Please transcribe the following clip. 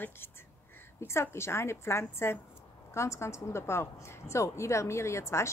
Wie gesagt, ist eine Pflanze ganz, ganz wunderbar. So, ich werde mir jetzt waschen.